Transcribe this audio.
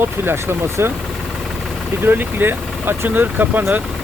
Ot flaşlaması hidrolikli, açılır kapanır.